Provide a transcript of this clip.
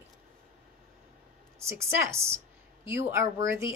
Success. You are worthy